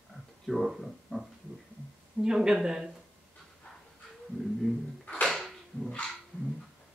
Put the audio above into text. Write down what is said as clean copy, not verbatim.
Актер. Не угадает. Любимый актер. Ну.